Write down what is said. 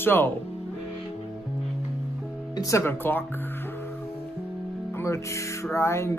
So, it's 7 o'clock. I'm gonna try and